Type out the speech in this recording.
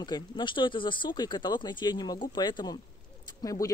Но что это за сука, и каталог найти я не могу, поэтому мы будем.